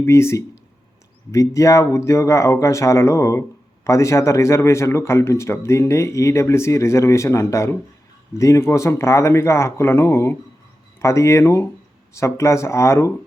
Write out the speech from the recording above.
EBC విద్యా ఉద్యోగ అవకాశాలలో 10% రిజర్వేషన్లు కల్పించడం, దీన్నే ఈడబ్ల్యూసి రిజర్వేషన్ అంటారు. దీనికోసం ప్రాథమిక హక్కులను 15 సబ్ క్లాస్ 6.